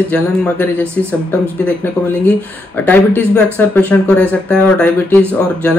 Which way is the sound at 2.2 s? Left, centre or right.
Centre.